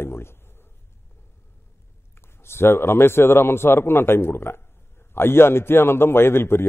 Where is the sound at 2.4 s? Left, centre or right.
Left.